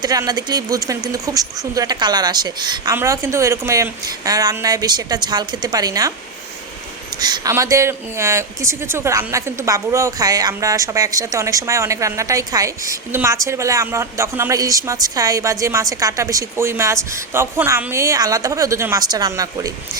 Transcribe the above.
রান্না দেখলেই বুঝবেন কিন্তু খুব সুন্দর একটা কালার আসে। আমরাও কিন্তু এরকম রান্নায় বেশি একটা ঝাল খেতে পারি না। আমাদের কিছু কিছু রান্না কিন্তু বাবুরাও খায়, আমরা সবাই একসাথে অনেক সময় অনেক রান্নাটাই খাই, কিন্তু মাছের বেলায় যখন আমরা ইলিশ মাছ খাই বা যে মাছে কাটা বেশি কই মাছ, তখন আমি আলাদাভাবে ওদের জন্য মাছটা রান্না করি।